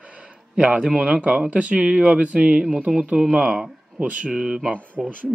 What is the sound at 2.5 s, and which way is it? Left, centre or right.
Speech, right.